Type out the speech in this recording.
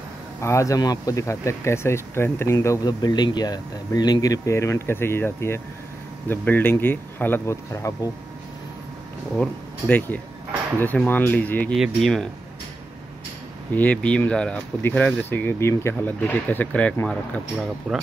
आज हम आपको दिखाते हैं कैसे strengthening the building किया जाता है, बिल्डिंग की रिपेयरमेंट कैसे की जाती है जब बिल्डिंग की हालत बहुत ख़राब हो। और देखिए, जैसे मान लीजिए कि ये बीम है, ये बीम जा रहा है, आपको दिख रहा है जैसे कि बीम की हालत देखिए कैसे क्रैक मार रखा है पूरा का पूरा।